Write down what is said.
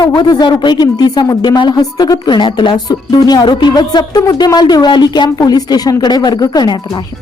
90,000 रुपये किमतीचा मुद्देमाल हस्तगत करण्यात आला असून दोन्ही आरोपी व जप्त मुद्देमाल देवळाली कॅम्प पोलीस स्टेशनकडे वर्ग करण्यात आला आहे.